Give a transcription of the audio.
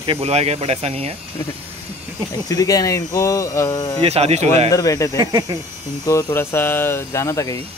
के बुलवाए गए, बट ऐसा नहीं है। एक्चुअली क्या है ना, इनको ये शादीशुदा है। वो अंदर बैठे थे, इनको थोड़ा सा जाना था कहीं।